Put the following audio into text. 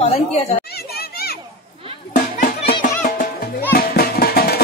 पालन किया जाए।